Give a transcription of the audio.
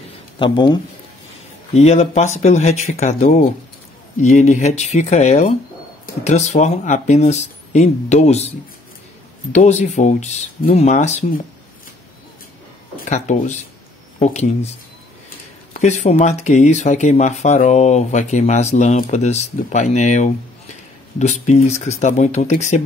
Tá bom? E ela passa pelo retificador e ele retifica ela e transforma apenas em 12 volts, no máximo 14 ou 15. Porque se for mais do que isso, vai queimar farol, vai queimar as lâmpadas do painel, dos piscas, tá bom? Então tem que ser